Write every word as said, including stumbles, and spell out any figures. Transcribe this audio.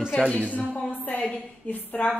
Que a gente não consegue extravasar.